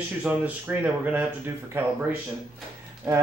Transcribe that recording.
Issues on this screen that we're going to have to do for calibration.